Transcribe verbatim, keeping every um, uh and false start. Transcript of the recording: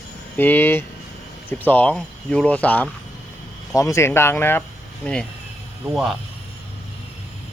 ปี สิบสอง ยูโร สาม คอมเสียงดังนะครับ นี่ รั่ว